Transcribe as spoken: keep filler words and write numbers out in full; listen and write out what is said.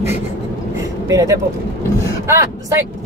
Bine, te pup. Ah, stai!